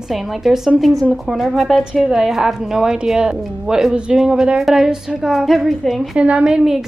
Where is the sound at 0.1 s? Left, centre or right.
Centre.